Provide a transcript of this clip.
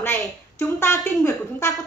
Này chúng ta kinh nguyệt của chúng ta có.